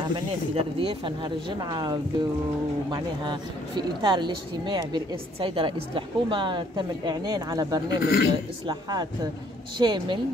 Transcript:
عملناه في دار الضيافة نهار الجمعة، ومعناها في إطار الاجتماع برئاسة السيدة رئيسة الحكومة تم الإعلان على برنامج إصلاحات شامل.